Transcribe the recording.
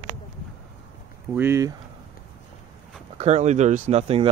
We currently there's nothing